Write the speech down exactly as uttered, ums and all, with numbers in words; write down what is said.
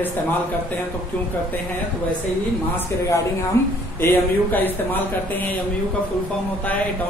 इस्तेमाल करते हैं तो क्यों करते हैं, तो वैसे ही मास के रिगार्डिंग हम A M U का इस्तेमाल करते हैं। A M U का फुल फॉर्म होता है।